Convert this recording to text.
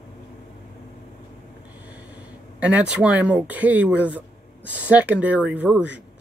And that's why I'm okay with secondary versions.